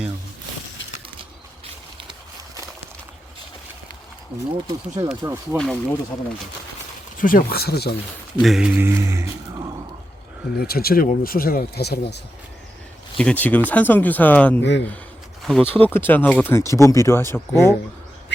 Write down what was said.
요것도 수세가 제가 두 번 나오면 요것도 살아난 거예요. 수세가 확 사라졌잖아요. 네. 근데 전체적으로 보면 수세가 다 살아났어. 이건 지금 산성규산하고 네. 소독끝장하고 그냥 기본 비료 하셨고 네.